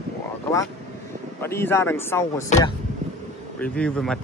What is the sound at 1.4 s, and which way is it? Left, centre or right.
Speech, centre.